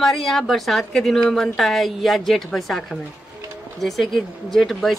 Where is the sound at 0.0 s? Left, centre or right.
Centre.